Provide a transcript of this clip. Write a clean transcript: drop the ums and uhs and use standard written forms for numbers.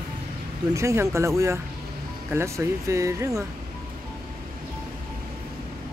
Tun thleng hian ka la ui a, ka la sawi ve reng a.